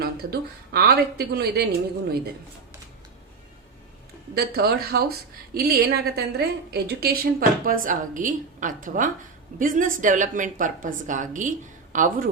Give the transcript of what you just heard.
ಅನ್ನುವಂಥದ್ದು ಆ ವ್ಯಕ್ತಿಗೂ ಇದೆ, ನಿಮಗೂ ಇದೆ. The third house, ಇಲ್ಲಿ ಏನಾಗುತ್ತೆ ಅಂದರೆ, ಎಜುಕೇಷನ್ ಪರ್ಪಸ್ ಆಗಿ ಅಥವಾ ಬಿಸ್ನೆಸ್ ಡೆವಲಪ್ಮೆಂಟ್ ಪರ್ಪಸ್ಗಾಗಿ ಅವರು.